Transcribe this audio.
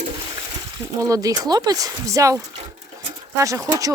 Молодий хлопець взяв, каже, хочу.